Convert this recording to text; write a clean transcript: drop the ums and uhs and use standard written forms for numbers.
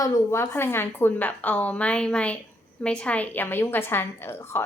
รู้ว่าพลังงานคุณแบบอ๋อไม่ไม่ไม่ใช่ อย่ามายุ่งกับฉัน เออขอ